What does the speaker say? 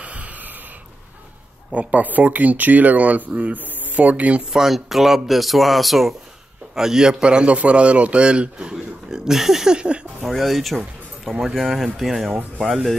Vamos pa' fucking Chile con el fucking fan club de Suazo. Allí esperando fuera del hotel. No había dicho, estamos aquí en Argentina, llevamos un par de